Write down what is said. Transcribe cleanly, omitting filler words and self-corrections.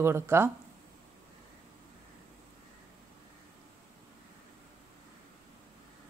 കൊടുക്കുക.